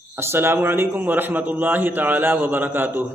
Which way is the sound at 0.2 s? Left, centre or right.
Right.